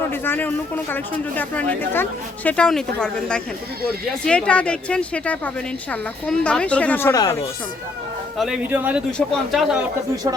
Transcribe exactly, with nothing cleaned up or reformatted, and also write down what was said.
ডিজাইনের অন্য কোনো কালেকশন যদি আপনারা নিতে চান, সেটাও নিতে পারবেন। দেখেন, খুবই গর্জিয়াস। যেটা দেখছেন সেটাই পাবেন ইনশাল্লাহ, কম দামে সেরা মাত্র দুইশো টাকা কালেকশন। তাহলে এই ভিডিওর মাঝে দুইশো পঞ্চাশ আর অর্থাৎ দুইশো।